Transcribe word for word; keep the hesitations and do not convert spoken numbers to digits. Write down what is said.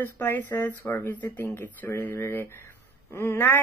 Places for visiting. It's really, really nice.